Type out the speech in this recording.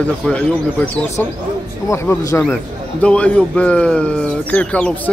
هذا خويا أيوب اللي بغى يتواصل، ومرحبا بالجميع. نبداو أيوب، كاين calopsitte.